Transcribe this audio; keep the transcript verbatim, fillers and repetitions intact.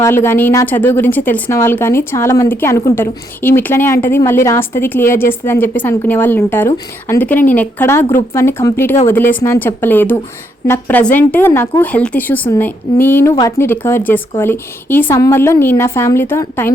వాళ్ళు కానీ, నా చదువు గురించి తెలిసిన వాళ్ళు కానీ చాలామందికి అనుకుంటారు, ఈమె ఇట్లనే అంటది, మళ్ళీ రాస్తుంది, క్లియర్ చేస్తుంది అని చెప్పేసి అనుకునే వాళ్ళు ఉంటారు. అందుకనే నేను ఎక్కడా గ్రూప్ వన్ కంప్లీట్గా వదిలేసిన అని చెప్పలేదు. నాకు ప్రజెంట్ నాకు హెల్త్ ఇష్యూస్ ఉన్నాయి, నేను వాటిని రికవర్ చేసుకోవాలి. ఈ సమ్మర్లో నేను నా ఫ్యామిలీతో టైం.